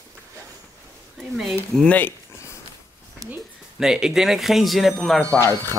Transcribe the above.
Ga je mee? Nee. Niet? Nee, ik denk dat ik geen zin heb om naar de paarden te gaan.